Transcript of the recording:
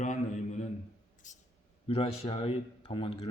이러한 의문은 유라시아의 병원균을.